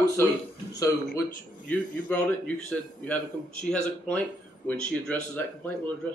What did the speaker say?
So what you brought it, you said you have she has a complaint. When she addresses that complaint, we'll address.